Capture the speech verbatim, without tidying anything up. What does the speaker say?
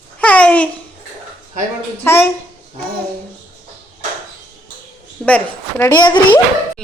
Hi. Hi. Hi. ಬರ್ರಿ, ready ಆದ್ರಿ?